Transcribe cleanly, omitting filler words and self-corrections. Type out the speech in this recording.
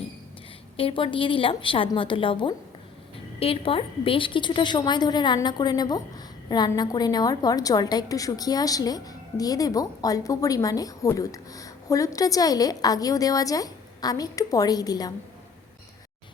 এরপর দিয়ে দিলাম স্বাদ মতো লবণ। এরপর বেশ কিছুটা সময় ধরে রান্না করে নেব। রান্না করে নেওয়ার পর জলটা একটু শুকিয়ে আসলে দিয়ে দেব অল্প পরিমাণে হলুদ। হলুদটা চাইলে আগেও দেওয়া যায়, আমি একটু পরেই দিলাম।